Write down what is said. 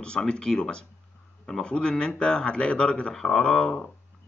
900 كيلو مثلا. المفروض ان انت هتلاقي درجة الحرارة.